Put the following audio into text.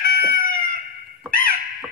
(no speech)